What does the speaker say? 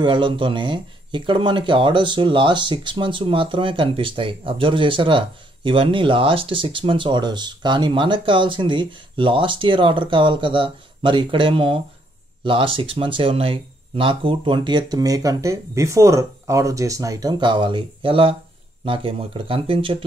వెళ్ళడంతోనే ఇక్కడ మనకి orders last 6 months మాత్రమే కనిపిస్తాయి. అబ్జర్వ్ చేశారా? ఇవన్నీ last 6 months orders. కానీ మనకు కావాల్సింది last year order కావాలి కదా. మరి ఇక్కడేమో లాస్ట్ 6 మంత్సే ఉన్నాయి. నాకు 20th మే కంటే బిఫోర్ ఆర్డర్ చేసిన ఐటెం కావాలి. ఎలా? నాకేమో ఇక్కడ కనిపించట్లేదు.